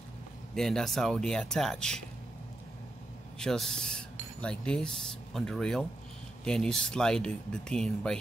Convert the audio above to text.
Then that's how they attach, just like this on the rail. Then you slide the thing right.